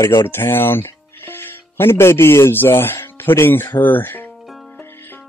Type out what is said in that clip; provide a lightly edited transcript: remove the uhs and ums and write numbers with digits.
To go to town. Honey Baby is putting her